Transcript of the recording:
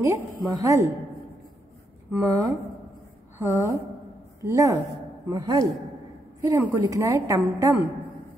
महल, म ह ल, महल। फिर हमको लिखना है टमटम।